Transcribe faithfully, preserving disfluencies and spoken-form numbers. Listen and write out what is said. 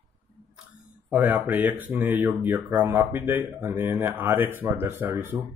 હવે આપણે એક્સને યોગ્ય ક્રમ આપી દઈ અને એને આર એક્સમાં દર્શાવીશું.